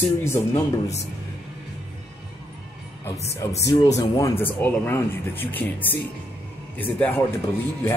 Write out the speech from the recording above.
Series of numbers of zeros and ones that's all around you that you can't see. Is it that hard to believe? You